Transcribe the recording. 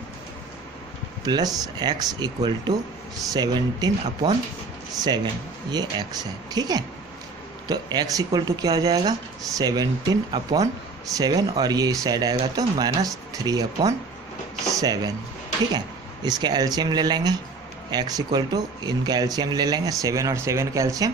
Plus x equal to 17 upon 7, ये x है, ठीक है। तो x equal to क्या हो जाएगा 17 अपॉन 7 और ये इस साइड आएगा तो -3 अपॉन 7, ठीक है। इसका एलसीएम ले लेंगे, x equal to इनका एलसीएम ले लेंगे, 7 और 7 का एलसीएम।